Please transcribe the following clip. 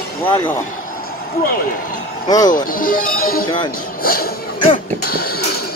Voilà. Brilliant. Ouais. Cyane.